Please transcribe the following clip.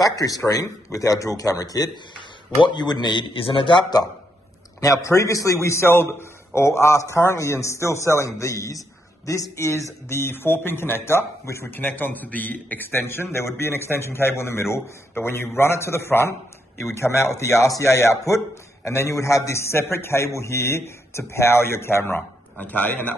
Factory screen with our dual camera kit, what you would need is an adapter. Now, previously we sold, or are currently and still selling these. This is the 4-pin connector, which would connect onto the extension. There would be an extension cable in the middle, but when you run it to the front, it would come out with the RCA output, and then you would have this separate cable here to power your camera, okay? And that